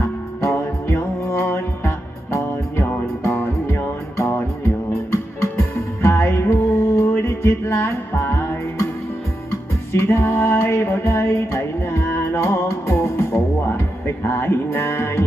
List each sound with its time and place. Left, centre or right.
0.4 s music: left